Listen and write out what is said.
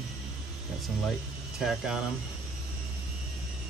Got some light tack on them.